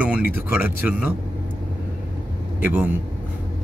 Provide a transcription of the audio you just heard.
মণ্ডিত করার জন্য এবং।